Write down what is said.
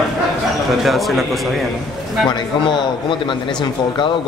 Tratar de hacer las cosas bien, ¿no? Bueno, ¿y cómo te mantenés enfocado?